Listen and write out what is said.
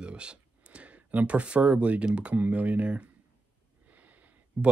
Those. And I'm preferably going to become a millionaire.